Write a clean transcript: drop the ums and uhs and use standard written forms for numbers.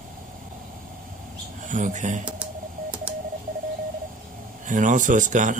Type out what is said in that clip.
Okay. And also it's got